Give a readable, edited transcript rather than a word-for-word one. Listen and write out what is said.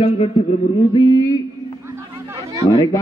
ठाकुर मुर्मू जी और एक बार।